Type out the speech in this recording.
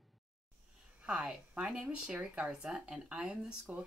Hi, my name is Sherry Garza, and I am the school